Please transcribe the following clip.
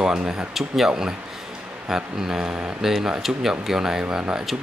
Tròn này, hạt trúc nhộng này, hạt đây loại trúc nhộng kiểu này và loại trúc.